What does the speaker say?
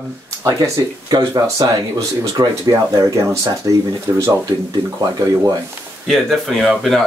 I guess it goes without saying it was great to be out there again on Saturday, even if the result didn't quite go your way. Yeah, definitely. I've been out.